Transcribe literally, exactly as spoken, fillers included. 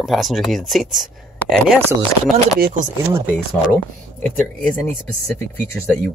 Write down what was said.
Passenger heated seats. And yeah, so there's tons of vehicles in the base model. If there is any specific features that you